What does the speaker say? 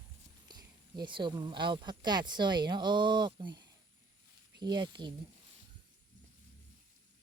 ยายสมเอาผักกาดซอยเนาะออกนี่ เพียกิน